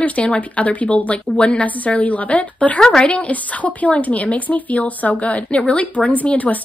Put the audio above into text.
Understand why other people like wouldn't necessarily love it, but her writing is so appealing to me. It makes me feel so good, and it really brings me into a